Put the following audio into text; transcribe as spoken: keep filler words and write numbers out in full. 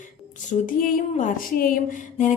ശ്രുതിയെയും വർഷയെയും നിനക്ക്.